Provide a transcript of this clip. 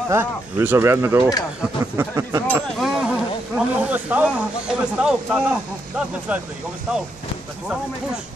Wieso werden wir da? Aber ob es taugt, das bezweifle ich, ob es taugt. Das ist das Push.